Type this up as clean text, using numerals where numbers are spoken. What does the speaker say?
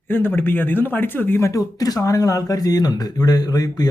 ഇതെന്താ പഠിപ്പിക്കാതെ? ഇതൊന്ന് പഠിച്ചു നോക്കി. മറ്റു ഒത്തിരി സാധനങ്ങൾ ആൾക്കാർ ചെയ്യുന്നുണ്ട് ഇവിടെ. റേപ്പ്.